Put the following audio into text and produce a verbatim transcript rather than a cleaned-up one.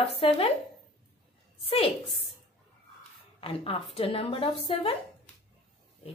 Of seven, six. And after number of seven,